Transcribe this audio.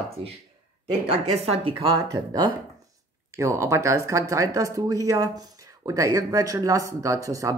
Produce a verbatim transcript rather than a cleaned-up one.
Sich. Denkt an gestern die Karten, ne? Ja, aber das kann sein, dass du hier unter irgendwelchen Lasten da zusammen.